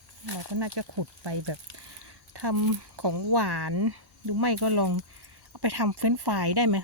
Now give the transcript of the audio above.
เราก็น่าจะขุดไปแบบ ทำของหวานหรือไม่ก็ลองเอาไปทำเฟรนช์ฟรายได้ไหม